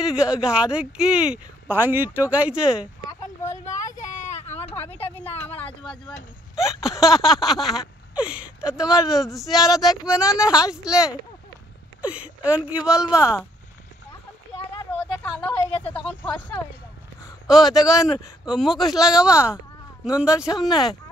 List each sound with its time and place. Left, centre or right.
0.0 s speech: centre
4.2 s vehicle: left
5.0 s a sound: left
6.6 s speech: centre
15.0 s a man's voice: centre